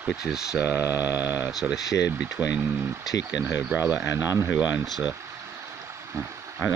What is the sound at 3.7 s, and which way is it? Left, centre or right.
Speech, right.